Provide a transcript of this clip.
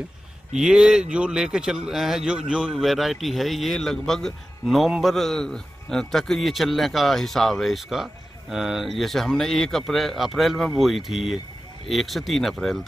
ये जो लेके चल रहे हैं, जो वैरायटी है, ये लगभग नवंबर तक ये चलने का हिसाब है इसका। जैसे हमने 1 अप्रैल में बोई थी ये, 1 से 3 अप्रैल।